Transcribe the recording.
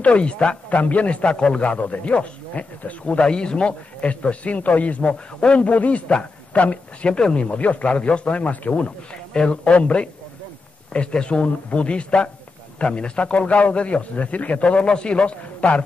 Sintoísta también está colgado de Dios, ¿eh? Esto es judaísmo, esto es sintoísmo. Un budista, también, siempre el mismo Dios, claro, Dios no es más que uno. El hombre, este es un budista, también está colgado de Dios. Es decir, que todos los hilos parten.